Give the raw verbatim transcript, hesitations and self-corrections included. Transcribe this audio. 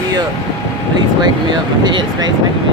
Me up. At least waking me up. My head space making me.